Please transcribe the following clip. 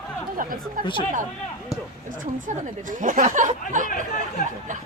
그래서 약간 순간 그렇지. 판단. 역시 정치하던 애들이.